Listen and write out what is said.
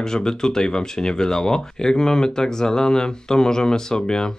Żeby tutaj wam się nie wylało. Jak mamy tak zalane, to możemy sobie